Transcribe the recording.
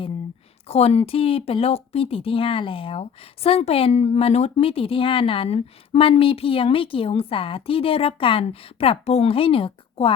คนที่เป็นโลกมิติที่ 5 แล้ว ซึ่งเป็นมนุษย์มิติที่ 5 นั้น มันมีเพียงไม่กี่องศาที่ได้รับการปรับปรุงให้เหนือกว่า